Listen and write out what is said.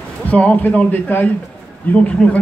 Sans rentrer dans le détail, disons qu'il nous